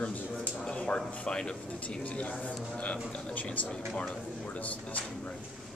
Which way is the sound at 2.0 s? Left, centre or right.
Left.